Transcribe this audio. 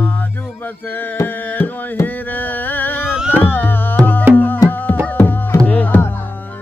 जो बसे वही रे।